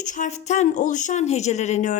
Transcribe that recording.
Üç harften oluşan hecelere ne